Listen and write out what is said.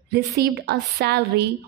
Received a salary.